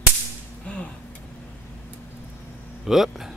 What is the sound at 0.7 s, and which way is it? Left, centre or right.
Speech, left.